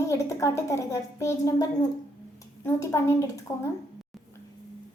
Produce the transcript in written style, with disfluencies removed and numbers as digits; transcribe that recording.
எடுத்துக்காட்டு தருக. Page number 112 எடுத்துக்கோங்க.